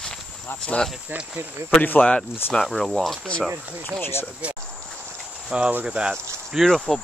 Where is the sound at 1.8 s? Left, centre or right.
Left.